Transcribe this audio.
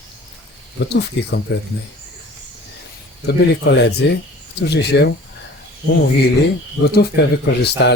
Gotówki kompletnej. To byli koledzy, którzy się umówili, gotówkę wykorzystali.